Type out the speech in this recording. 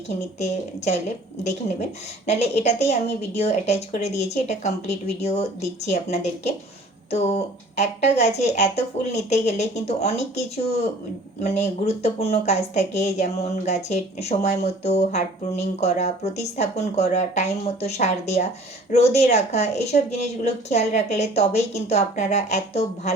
নিতে চাইলে দেখে নেবেন, নাহলে এটাতেই আমি ভিডিও অ্যাটাচ করে দিয়েছি, এটা কমপ্লিট ভিডিও দিচ্ছি আপনাদেরকে। তো একটা গাছে এত ফুল নিতে গেলে কিন্তু অনেক কিছু মানে গুরুত্বপূর্ণ কাজ থাকে, যেমন গাছের সময় মতো হার্ড প্রুনিং করা, প্রতিস্থাপন করা, টাইম মতো সার দেওয়া, রোদে রাখা, এসব জিনিসগুলো খেয়াল রাখলে তবেই কিন্তু আপনারা এত ভালো।